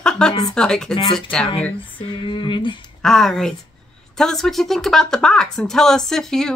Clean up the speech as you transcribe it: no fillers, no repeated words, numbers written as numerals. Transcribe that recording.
So I can sit down here. Soon. All right. Tell us what you think about the box and tell us if you